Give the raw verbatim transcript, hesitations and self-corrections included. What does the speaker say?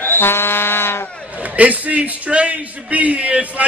It seems strange to be here. It's like